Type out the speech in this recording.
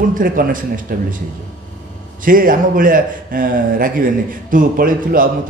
ପୁଣି ଥରେ connection establish ହେଇଯିବ। ସେ ଆମ ଭଳିଆ ରାଗିବେନି, ତୁ ପଳେଇଥିଲୁ ଆଉ ମୁଁ।